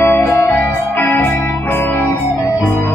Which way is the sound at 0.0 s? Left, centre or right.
Left.